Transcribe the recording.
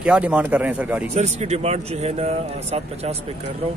क्या डिमांड कर रहे हैं सर गाड़ी की? सर इसकी डिमांड जो है ना 750 पे कर रहा हूँ।